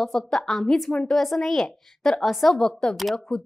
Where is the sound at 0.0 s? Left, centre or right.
Centre.